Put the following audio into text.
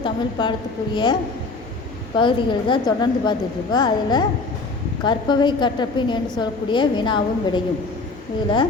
தமிழ் பாடத்துக்குரிய பகுதிகள் தான் தொடர்ந்து பார்த்துட்ருக்கோம். அதில் கற்பவை கற்றபின் என்று சொல்லக்கூடிய வினாவும் விடையும். இதில்.